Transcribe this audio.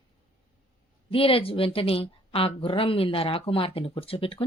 ధీరజ్ వెంటనే ఆ గుర్రం మీద రాకుమార్తెను కూర్చోబెట్టుకుని.